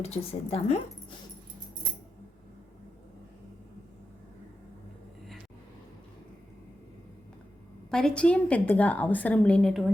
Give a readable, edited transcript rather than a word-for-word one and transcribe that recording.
చూసేద్దాము. పరిచయం పెద్దగా అవసరం లేనటువంటి.